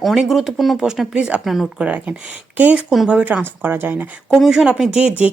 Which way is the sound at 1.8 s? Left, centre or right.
Right.